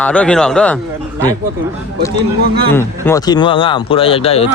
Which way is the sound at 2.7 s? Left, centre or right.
Centre.